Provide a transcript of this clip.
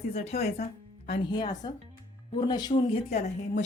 तिचा ठेवायचा आणि हे असं पूर्ण शिवून घेतलेलं आहे.